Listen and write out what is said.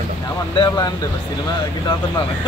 ഞാൻ Monday plan ഉണ്ട്, പക്ഷെ സിനിമ കിട്ടാത്തതാണ്.